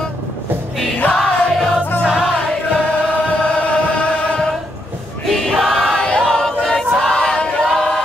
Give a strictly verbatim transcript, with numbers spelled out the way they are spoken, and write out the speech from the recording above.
The eye of the tiger. The eye of the tiger.